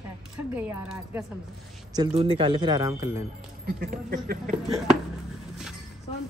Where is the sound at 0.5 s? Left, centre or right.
Centre.